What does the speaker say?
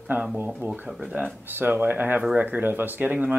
We'll cover that. So I have a record of us getting the money.